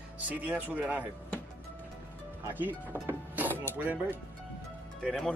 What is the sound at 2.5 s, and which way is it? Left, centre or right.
Speech, right.